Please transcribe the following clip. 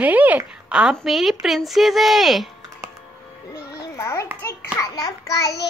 है, आप मेरी प्रिंसेस हैं। मेरी माँ मुझसे खाना खा ले।